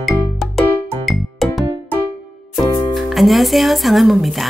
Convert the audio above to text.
안녕하세요, 상할머입니다.